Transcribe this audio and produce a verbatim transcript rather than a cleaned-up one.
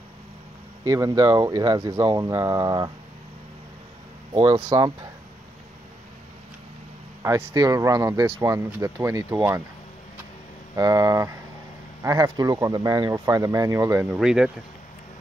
Even though it has its own uh, oil sump, I still run on this one the twenty to one. Uh, I have to look on the manual, find the manual and read it.